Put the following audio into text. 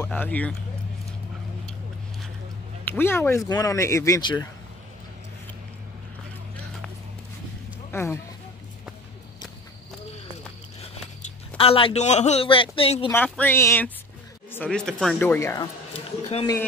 Out here. We always going on an adventure. I like doing hood rat things with my friends. So this is the front door, y'all. You come in.